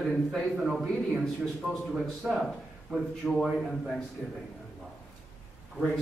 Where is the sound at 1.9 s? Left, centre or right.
Centre.